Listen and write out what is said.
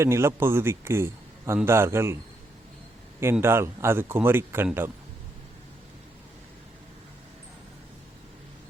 நிலப்பகுதிக்கு வந்தார்கள் என்றால் அது குமரிக்கண்டம்.